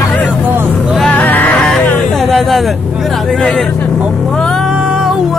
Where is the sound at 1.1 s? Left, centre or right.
Left.